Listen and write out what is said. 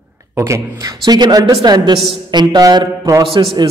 Okay, so you can understand this entire process is